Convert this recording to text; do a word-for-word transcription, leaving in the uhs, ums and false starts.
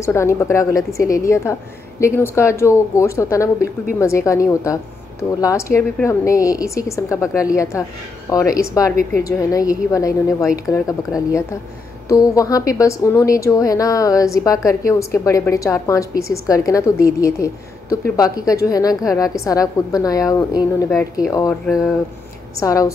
सूडानी बकरा गलती से ले लिया था, लेकिन उसका जो गोश्त होता ना वो बिल्कुल भी मज़े का नहीं होता। तो लास्ट ईयर भी फिर हमने इसी किस्म का बकरा लिया था और इस बार भी फिर जो है ना यही वाला इन्होंने वाइट कलर का बकरा लिया था। तो वहाँ पे बस उन्होंने जो है ना ज़िबा करके उसके बड़े बड़े चार पांच पीसेस करके ना तो दे दिए थे। तो फिर बाकी का जो है ना घर आके सारा खुद बनाया इन्होंने बैठ के और सारा।